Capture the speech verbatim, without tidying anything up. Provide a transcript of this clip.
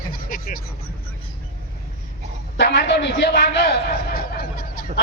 તમારે તો ડીજે વાગે.